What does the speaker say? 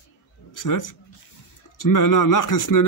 ثم هنا ناقص.